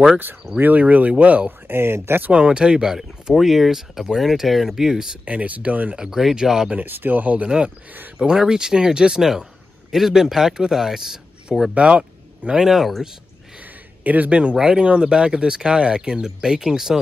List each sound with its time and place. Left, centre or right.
0.6 s speech: right
1.7 s speech: right
2.3 s speech: right
3.3 s speech: centre
5.2 s speech: right
5.9 s speech: centre
6.8 s speech: right
7.4 s speech: right
11.7 s speech: right
12.5 s speech: centre
14.0 s speech: right
14.3 s speech: right
14.6 s speech: centre